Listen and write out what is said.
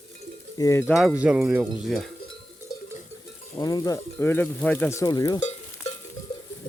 Daha güzel oluyor kuzuya. Onun da öyle bir faydası oluyor.